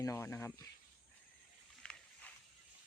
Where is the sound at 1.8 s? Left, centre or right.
Centre.